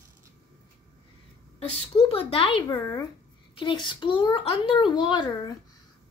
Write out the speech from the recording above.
A scuba diver can explore underwater.